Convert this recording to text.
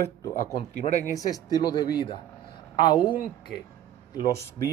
A continuar en ese estilo de vida, aunque los